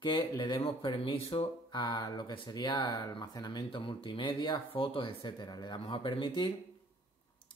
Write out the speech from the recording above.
Que le demos permiso a lo que sería almacenamiento multimedia, fotos, etcétera. Le damos a permitir.